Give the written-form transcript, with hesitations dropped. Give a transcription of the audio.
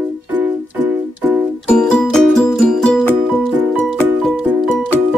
(no speech)